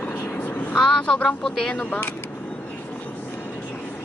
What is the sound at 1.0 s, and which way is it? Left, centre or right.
Speech, centre.